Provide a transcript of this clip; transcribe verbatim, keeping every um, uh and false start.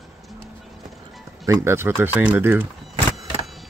I think that's what they're saying to do.